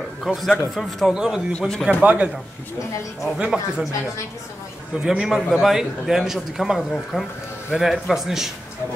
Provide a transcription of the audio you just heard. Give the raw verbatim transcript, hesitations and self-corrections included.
Du kaufst Jacke fünftausend Euro, die wollen kein Bargeld haben. Auf wen macht die Filme hier? So, wir haben jemanden dabei, der nicht auf die Kamera drauf kann, wenn er etwas nicht.